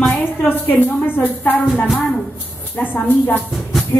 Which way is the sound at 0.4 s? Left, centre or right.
Left.